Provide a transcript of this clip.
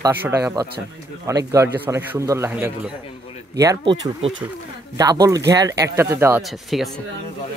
500 টাকা পাচ্ছেন। অনেক গর্জিয়াস, অনেক সুন্দর লেহেঙ্গাগুলো। ঘের প্রচুর প্রচুর, ডাবল ঘের একটাতে দেওয়া আছে, ঠিক আছে।